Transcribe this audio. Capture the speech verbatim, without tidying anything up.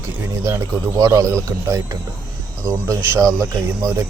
വിനീതനിടയ്ക്ക് ഒരുപാട് ആളുകൾക്ക് ഉണ്ടായിട്ടുണ്ട്. അതുകൊണ്ട് ഇൻഷാ അല്ലാഹ് കഴിയുന്നവരൊക്കെ.